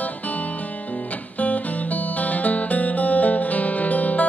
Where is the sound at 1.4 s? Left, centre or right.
Left.